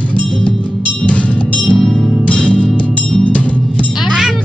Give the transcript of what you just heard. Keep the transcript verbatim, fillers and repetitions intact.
After.